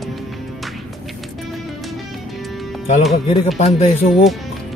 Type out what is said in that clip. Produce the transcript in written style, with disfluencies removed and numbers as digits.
Kalau ke kiri ke Pantai Suwuk.